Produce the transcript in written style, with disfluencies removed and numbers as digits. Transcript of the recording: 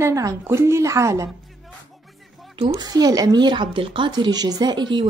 عن كل العالم. توفي الأمير عبد القادر الجزائري.